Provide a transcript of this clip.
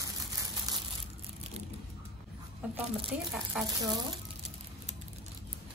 បន្តមកទៀតដាក់សាច់ចូល។